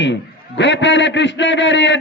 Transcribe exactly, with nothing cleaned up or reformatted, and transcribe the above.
గోపాలకృష్ణ గారి.